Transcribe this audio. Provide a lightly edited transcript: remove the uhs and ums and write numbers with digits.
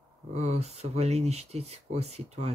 Să vă liniștiți cu o situație.